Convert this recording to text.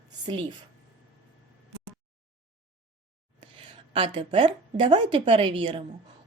Слів. А тепер давайте перевіримо.